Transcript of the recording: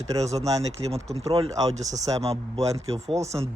Чотирьохзональний клімат-контроль, аудіосистема Bang Olufsen.